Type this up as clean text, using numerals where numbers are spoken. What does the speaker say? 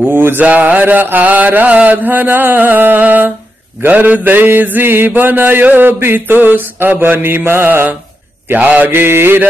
पूजा र आराधना गर्दै जीवन यो बितोस् अबनिमा, त्यागेर।